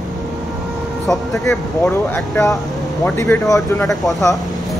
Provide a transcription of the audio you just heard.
সব থেকে বড় একটা মোটিভেট হওয়ার জন্য একটা কথা।